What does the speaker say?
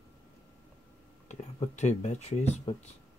Okay, I put two batteries, but